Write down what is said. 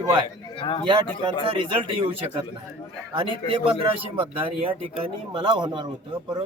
शिवाय या ठिकाणचा रिझल्ट येऊ शकत नाही आणि ते 1500 मतदान या ठिकाणी मला होणार होतं, परंतु.